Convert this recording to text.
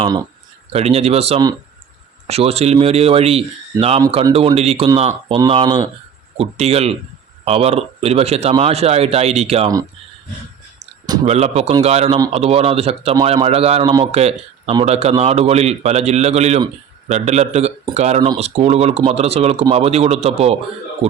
കഴിഞ്ഞ ദിവസം social media വഴി നാം കണ്ടുകൊണ്ടിരിക്കുന്ന ഒന്നാണ് കുട്ടികൾ, അവർ ഒരുപക്ഷെ തമാശയായിട്ടായിരിക്കാം, വെള്ളപ്പൊക്കം കാരണം അതുപോലെ അത് ശക്തമായ മഴ കാരണമൊക്കെ നമ്മുടെയൊക്കെ നാടുകളിൽ പല ജില്ലകളിലും റെഡ് അലർട്ട് കാരണം സ്കൂളുകൾക്കും മദ്രസകൾക്കും അവധി കൊടുത്തപ്പോൾ.